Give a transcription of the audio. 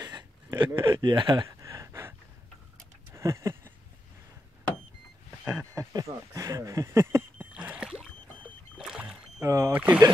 Really? Yeah. Fuck's sake. Oh, I keep.